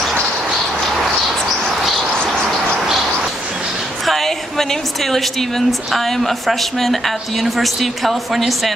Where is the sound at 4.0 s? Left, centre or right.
Centre.